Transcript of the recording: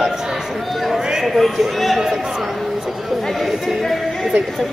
And he was like, what are you doing? And he was like smiling. He was like, pulling the guillotine. He was like, it's like.